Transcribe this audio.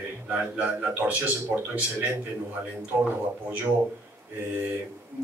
La torcida se portó excelente, nos alentó, nos apoyó.